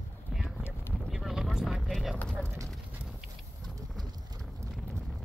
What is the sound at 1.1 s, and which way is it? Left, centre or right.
Vehicle, centre.